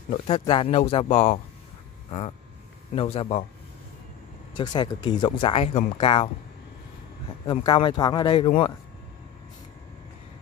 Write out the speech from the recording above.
Nội thất da nâu da bò. Đó, nâu da bò. Chiếc xe cực kỳ rộng rãi, gầm cao. Gầm cao may thoáng ở đây đúng không ạ?